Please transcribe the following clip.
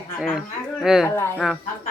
เออ เออ เอา